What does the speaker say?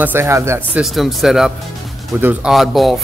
Unless I have that system set up with those oddball